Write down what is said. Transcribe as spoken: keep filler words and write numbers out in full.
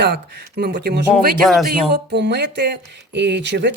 Так, ми потім можемо витягнути Бомбезно. його, помити і чи